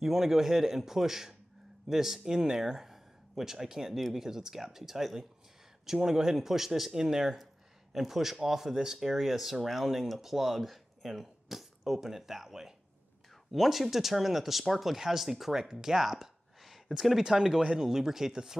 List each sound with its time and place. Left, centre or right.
0.0 s speech: centre
17.3 s speech: centre